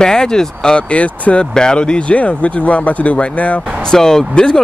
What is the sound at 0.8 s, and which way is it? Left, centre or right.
Speech, left.